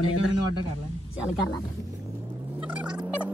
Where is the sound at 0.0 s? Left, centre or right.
Left.